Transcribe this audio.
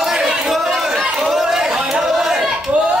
Cố lên.